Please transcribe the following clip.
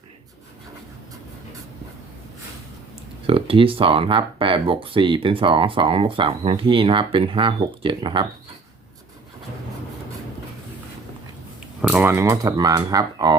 สูตรที่2ครับ8บวก4เป็น2 2บวก3คงที่นะครับเป็น5 6 7นะครับ ผลรางวัลในงวดถัดมานะครับอ